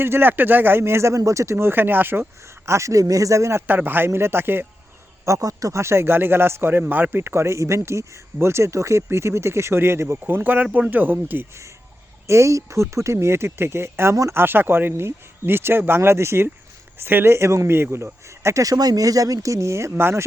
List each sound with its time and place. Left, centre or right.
0.0 s speech: right
2.6 s speech: right
3.7 s speech: right
5.2 s speech: right
12.3 s speech: right
20.0 s speech: right